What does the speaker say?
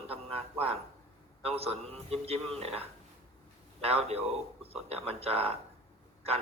ทำงานว่าง น้องกุศลยิ้มยิ้มเนี่ยนะ แล้วเดี๋ยวกุศลเนี่ยมันจะ การ